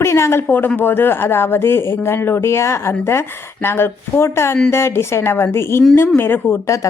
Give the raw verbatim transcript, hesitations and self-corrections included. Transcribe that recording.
இப்படி நாங்கள் போடும்போது, அதாவது எங்களுடைய அந்த நாங்கள் போட்ட அந்த டிசைனை வந்து இன்னும் மெருகூட்ட.